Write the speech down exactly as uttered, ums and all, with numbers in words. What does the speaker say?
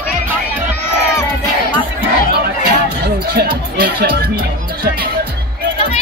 Hello, check. Hello, check. Hello, check.